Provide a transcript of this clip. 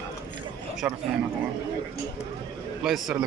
مشرفين أخويا، الله يسر لك.